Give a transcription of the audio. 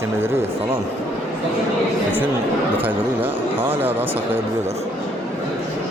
İşlemeleri falan bütün detaylarıyla hala daha saklayabiliyorlar.